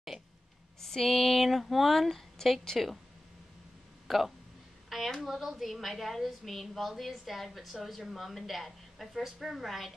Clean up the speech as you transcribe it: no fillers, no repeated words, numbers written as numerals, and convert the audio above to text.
Scene 1, take 2. Go. I am Little D, my dad is mean, Valdi is dead, but so is your mom and dad. My first broom ride.